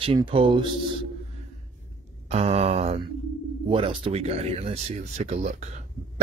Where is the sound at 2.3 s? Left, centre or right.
Right.